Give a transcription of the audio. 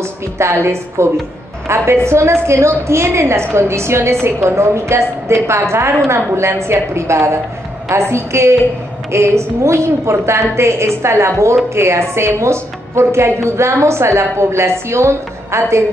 Hospitales COVID. A personas que no tienen las condiciones económicas de pagar una ambulancia privada. Así que es muy importante esta labor que hacemos porque ayudamos a la población a atender.